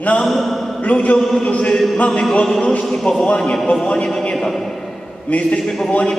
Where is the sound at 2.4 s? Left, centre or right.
Centre.